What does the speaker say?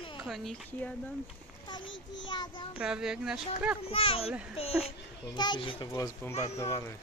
Koniki jadą. Koniki jadą. Prawie jak nasz Kraków, ale... Pomyśleć, że to było zbombardowane.